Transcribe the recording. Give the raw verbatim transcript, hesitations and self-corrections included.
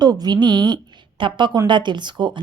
విని తప్పకుండా తెలుసుకో.